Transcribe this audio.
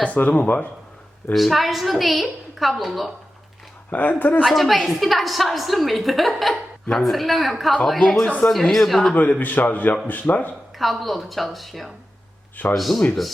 Tasarımı var. Şarjlı değil, kablolu. Acaba Enteresan bir şey. eskiden şarjlı mıydı? Yani Hatırlamıyorum. Kabloyla çalışıyor kabloluysa niye bunu şu an. böyle bir şarj yapmışlar? Kablolu çalışıyor. Şarjlı mıydı?